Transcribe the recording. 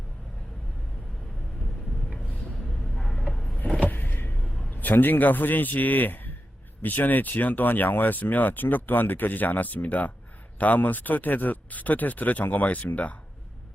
전진과 후진 시 미션의 지연 또한 양호하였으며 충격 또한 느껴지지 않았습니다. 다음은 스톨 테스트를 점검하겠습니다.